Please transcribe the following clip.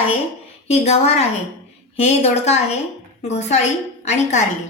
आहे, ही गवार आहे, हे दोडका आहे, घोसाळी आणि कारली.